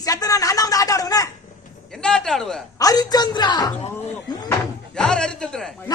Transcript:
செத்தனா நான் தான் வந்து ஆட்டம் ஆடுவேனே. என்ன ஆட்டம் ஆடுவ? ஹரிச்சந்திரா. யார் ஹரிச்சந்திரன்?